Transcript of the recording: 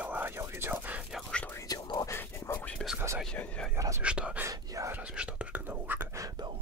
Я увидел, я кое-что увидел, но я не могу тебе сказать, я разве что только на ушко.